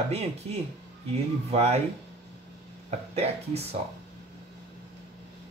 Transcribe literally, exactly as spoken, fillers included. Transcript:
Bem aqui e ele vai até aqui só.